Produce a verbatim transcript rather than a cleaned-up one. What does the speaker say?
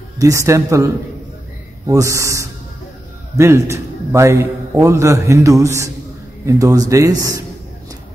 This temple was built by all the Hindus in those days.